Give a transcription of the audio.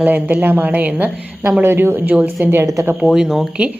എന്തെല്ലാമാണ് എന്ന് നമ്മളൊരു ജ്യോത്സ്യന്റെ അടുത്തൊക്കെ പോയി നോക്കി.